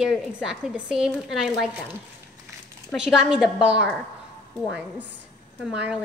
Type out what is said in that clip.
They're exactly the same, and I like them. But she got me the bar ones from Meyerl